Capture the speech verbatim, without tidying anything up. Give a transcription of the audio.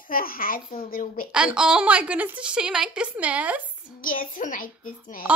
Her hair's a little bit. And oh my goodness, did she make this mess? Yes, I make this mess.